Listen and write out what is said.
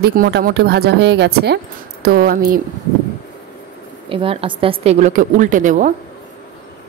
দিক মোটামুটি ভাজা হয়ে গেছে, তো আমি এবার আস্তে আস্তে এগুলোকে উল্টে দেব।